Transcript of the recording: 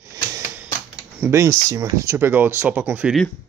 Bem em cima. Deixa eu pegar outro só pra conferir.